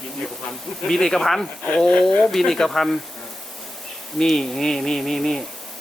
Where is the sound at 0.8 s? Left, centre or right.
Centre.